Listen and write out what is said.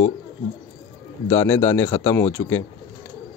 दाने दाने ख़त्म हो चुके हैं।